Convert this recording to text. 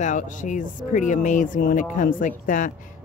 Out. She's pretty amazing when it comes like that.